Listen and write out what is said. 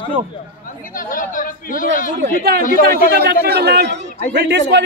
Ankita, Ankita, Ankita, that's not allowed. Will disqualify.